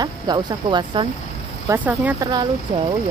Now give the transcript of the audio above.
Nggak usah ke Watson. Watsonnya terlalu jauh ya.